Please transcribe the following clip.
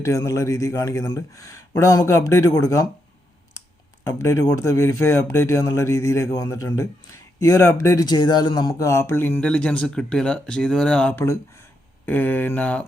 എന്നുള്ള രീതി കാണിക്കുന്നുണ്ട്. ഇവിടെ നമുക്ക് അപ്ഡേറ്റ് കൊടുക്കാം. അപ്ഡേറ്റ് കൊടുത്ത് വെരിഫൈ അപ്ഡേറ്റ് എന്നുള്ള രീതിയിലേക്ക് വന്നിട്ടുണ്ട്. ഈ ഒരു അപ്ഡേറ്റ് ചെയ്താലും നമുക്ക് ആപ്പിൾ ഇന്റലിജൻസ് കിട്ടില്ല. പക്ഷേ ഇതുവരെ ആപ്പിൾ പിന്നെ